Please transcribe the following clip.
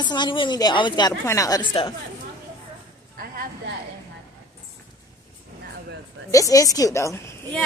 Somebody with me, they always got to point out other stuff. I have that in my pocket. Not a rug, but this is cute though. Yeah.